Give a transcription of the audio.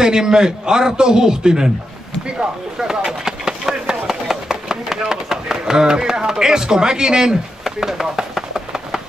Kapteenimme Arto Huhtinen. Esko Mäkinen.